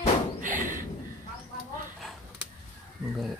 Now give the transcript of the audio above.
Okay.